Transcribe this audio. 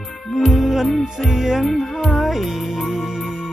เหมือนเสียงไห้